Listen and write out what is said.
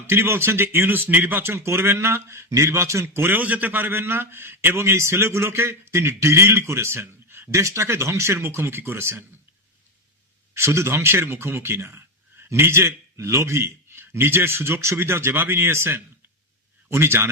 তিনি বলছেন যে ইউনূস নির্বাচন করবেন না, নির্বাচন করেও যেতে পারবেন না, এবং এই ছেলেগুলোকে তিনি ডিরিল করেছেন, দেশটাকে ধ্বংসের মুখোমুখি করেছেন। শুধু ধ্বংসের মুখোমুখি না, নিজের লোভী, নিজের সুযোগ সুবিধা যেভাবে নিয়েছেন, উনি জানেন।